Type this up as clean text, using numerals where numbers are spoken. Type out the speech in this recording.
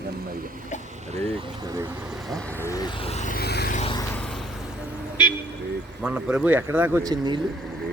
నెమ్మదిగా. హరే కృష్ణ హరే కృష్ణ హరే కృష్ణ హరే. మొన్న ప్రభు ఎక్కడ దాకా వచ్చింది నీళ్ళు?